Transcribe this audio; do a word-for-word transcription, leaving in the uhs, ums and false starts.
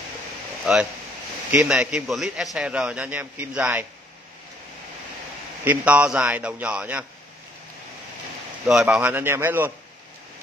Rồi, kim này kim của Lit ét rờ nha anh em, kim dài, kim to dài đầu nhỏ nha. Rồi bảo hành anh em hết luôn.